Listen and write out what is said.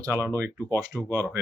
চালানো একটু কষ্টকর হয়ে।